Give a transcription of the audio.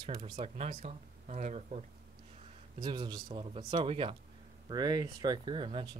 Screen for a second. Now he's gone. I have record. It zooms in just a little bit. So we got Ray Stryker, I mentioned.